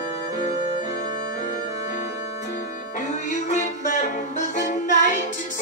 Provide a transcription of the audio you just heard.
Do you remember the night in